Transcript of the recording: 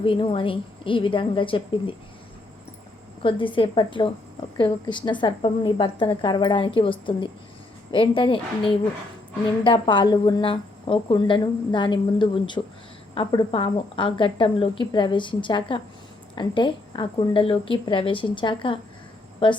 విను అని ఈ విధంగా చెప్పింది. కొద్దిసేపట్లో కృష్ణ సర్పం నీ భర్తను కరవడానికి వస్తుంది. వెంటనే నీవు నిండా పాలు ఉన్న ఓ కుండను దాని ముందు ఉంచు. అప్పుడు పాము ఆ ఘట్టంలోకి ప్రవేశించాక, అంటే ఆ కుండలోకి ప్రవేశించాక.